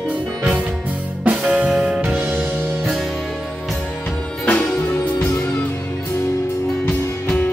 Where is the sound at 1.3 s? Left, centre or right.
Right.